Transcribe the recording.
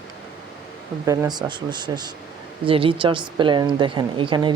Balance আসলে শেষ। যে রিচার্জ প্ল্যান দেখেন এখানে।